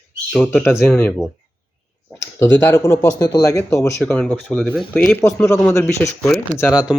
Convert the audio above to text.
তো উত্তরটা জেনে নেব। তো যদি আরও কোনো প্রশ্ন তো লাগে তো অবশ্যই কমেন্ট বক্সে বলে দেবে। তো এই প্রশ্নটা তোমাদের বিশেষ করে যারা তোমরা